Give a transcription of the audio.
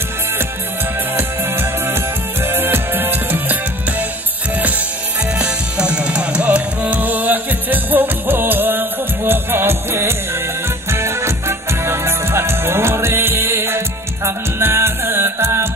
คิดถึงพุ่มพวงพุ่มพวงของพี่ สุพรรณบุรี ทำนาตาม